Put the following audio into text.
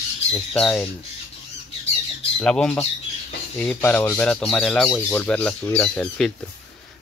Está la bomba, y para volver a tomar el agua y volverla a subir hacia el filtro.